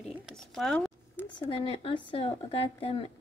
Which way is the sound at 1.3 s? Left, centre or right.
Centre.